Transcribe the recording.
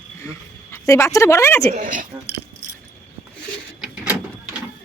সেই বাচ্চাটা বড় হয়ে গেছে।